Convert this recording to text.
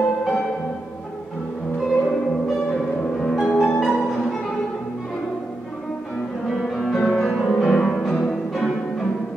(no speech)